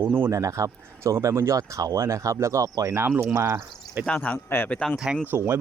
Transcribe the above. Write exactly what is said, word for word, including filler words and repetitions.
นู่นนะนะครับ ส่งขึ้นไปบนยอดเขาอะนะครับ แล้วก็ปล่อยน้ำลงมาไปตั้งถังเออไปตั้งแท้งสูงไว้